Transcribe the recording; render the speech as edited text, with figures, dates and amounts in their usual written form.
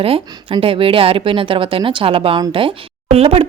అంటే వేడి ఆరిపోయిన తర్వాత అయినా చాలా బాగుంటాయి. పుల్లపడి.